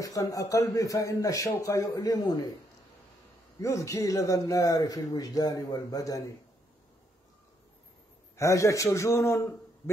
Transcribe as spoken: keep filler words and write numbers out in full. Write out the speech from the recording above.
رفقا أقلبي فإن الشوق يؤلمني، يذكي لذا النار في الوجدان والبدن. هاجت شجون.